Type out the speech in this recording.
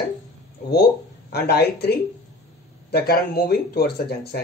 O, and I3, the current moving towards the junction.